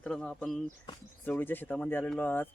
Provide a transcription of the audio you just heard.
मित्रांनो, आपण चवळीच्या शेतामध्ये आलेलो आहात.